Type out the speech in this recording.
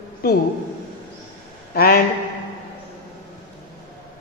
2 and.